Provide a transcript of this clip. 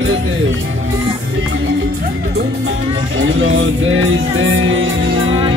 13. Número 6, 6.